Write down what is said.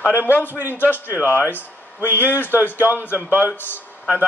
And then once we'd industrialised, we used those guns and boats and